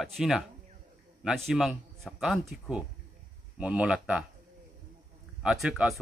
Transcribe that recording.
China na·simang sakantiko mol·molata. A·chik.